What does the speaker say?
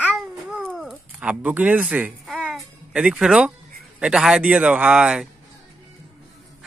আব্বু কিনে দিছে। এদিক ফেরো, এটা হাই দিয়ে দাও, হাই।